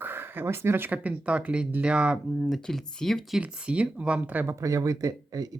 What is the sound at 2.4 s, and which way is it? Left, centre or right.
Speech, centre.